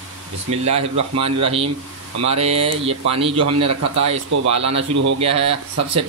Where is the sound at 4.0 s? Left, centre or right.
Centre.